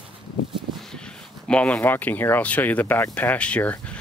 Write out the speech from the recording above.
While I'm walking here, I'll show you the back pasture.